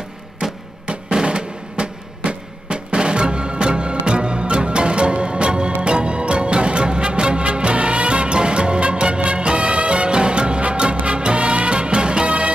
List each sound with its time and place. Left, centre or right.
0.4 s music: right